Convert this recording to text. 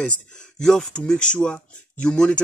You have to make sure you monitor.